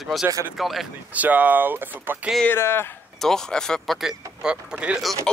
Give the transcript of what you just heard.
Ik wou zeggen, dit kan echt niet. Zo, even parkeren. Toch? Even parkeren.